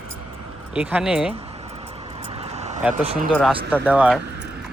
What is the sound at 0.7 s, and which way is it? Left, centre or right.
Speech, centre.